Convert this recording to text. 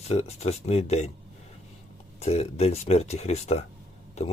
Страсний день. Це день смерті Христа.